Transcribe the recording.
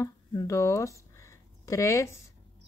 2, 3.